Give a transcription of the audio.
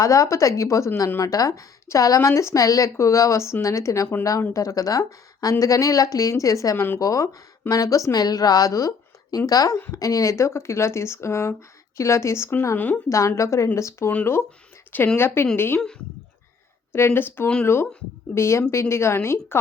దాదాపు తగ్గిపోతుందన్నమాట. చాలామంది స్మెల్ ఎక్కువగా వస్తుందని తినకుండా ఉంటారు కదా, అందుకని ఇలా క్లీన్ చేసామనుకో మనకు స్మెల్ రాదు. ఇంకా నేనైతే ఒక కిలో తీసుకున్నాను. దాంట్లో ఒక 2 స్పూన్లు శనగపిండి, 2 స్పూన్లు బియ్యం పిండి కానీ.